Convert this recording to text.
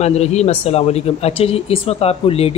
रहीम, अस्सलाम वालेकुम। अच्छा जी, इस वक्त आपको लेडी।